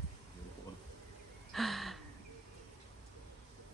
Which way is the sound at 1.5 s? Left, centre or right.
Centre.